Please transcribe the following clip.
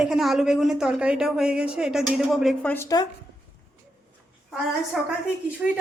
এখানে আলু বেগুনের তরকারিটাও হয়ে গেছে, এটা দিয়ে দেবো ব্রেকফাস্টটা। আর আজ সকাল থেকে কিছুই।